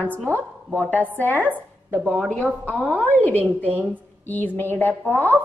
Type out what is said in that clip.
Once more, what are cells? The body of all living things is made up of